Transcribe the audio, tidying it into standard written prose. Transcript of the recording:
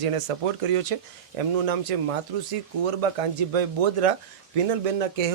જેણે સપોર્ટ કર્યો છે એમનું નામ છે માતૃશ્રી કુંવરબા કાનજીભાઈ બોદરા. પિનલબેનના કહેવા.